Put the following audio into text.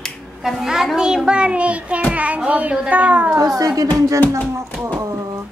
Ate Bunny ka na dito. Oh, sige, nandyan lang ako, oh.